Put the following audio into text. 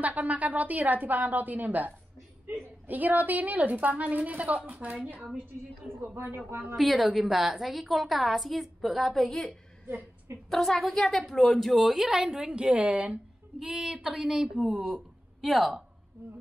Tak kon makan roti ra dipangan rotine, Mbak. Iki roti ini lho dipangan ini kok. Banyak, habis di situ juga banyak banget. Piye to iki, Mbak? Saiki kulkas iki mbok kabeh iki. Terus aku iki ate blonjo, iki ra duwe nggen. Iki terine Ibu. Iya.